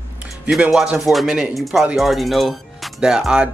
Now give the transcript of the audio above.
If you've been watching for a minute, you probably already know that I